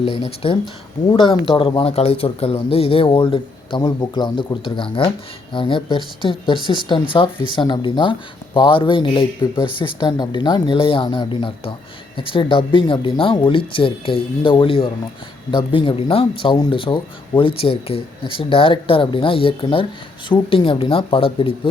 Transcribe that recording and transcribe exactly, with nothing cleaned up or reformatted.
Next ஊடகம் தொடர்பான கலைச்சொற்கள் வந்து இதே ஓல்டு தமிழ் புக்கில் வந்து கொடுத்துருக்காங்க. பாருங்க, பெர்ஸ்டி persistence of vision அப்படின்னா பார்வை நிலைப்பு, பெர்சிஸ்டன்ட் அப்படின்னா நிலையான அப்படின்னு அர்த்தம். நெக்ஸ்ட்டு டப்பிங் அப்படின்னா ஒளிச்சேர்க்கை, இந்த ஒளி வரணும். டப்பிங் அப்படின்னா சவுண்டு, ஸோ ஒளிச்சேர்க்கை. நெக்ஸ்ட்டு டைரக்டர் அப்படின்னா இயக்குனர், ஷூட்டிங் அப்படின்னா படப்பிடிப்பு.